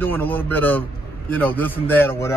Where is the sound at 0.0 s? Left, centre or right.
Centre.